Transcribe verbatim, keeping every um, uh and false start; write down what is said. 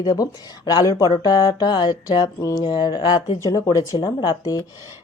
দেবো। আর আলুর পরোটাটা এটা রাতের জন্য করেছিলাম, রাতে।